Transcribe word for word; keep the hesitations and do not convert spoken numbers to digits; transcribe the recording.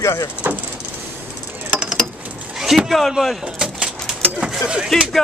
Got here. Keep going, bud. Keep going.